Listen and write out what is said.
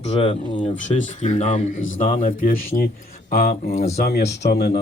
Dobrze wszystkim nam znane pieśni, a zamieszczone na